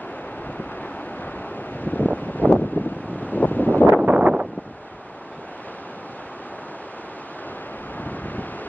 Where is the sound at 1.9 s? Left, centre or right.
Left.